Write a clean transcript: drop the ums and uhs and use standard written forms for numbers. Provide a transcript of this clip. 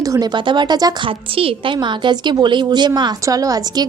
ধনেপাতা বাটা যা খাচ্ছি, তাই মাকে আজকে বলেই বসে, মা চলো আজকে।